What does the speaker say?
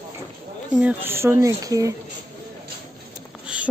Ина хушрӯ ки.